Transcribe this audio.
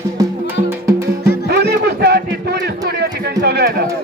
दोन्ही कुस्त्या तोडीस तोडी या ठिकाणी चालू आहे आता.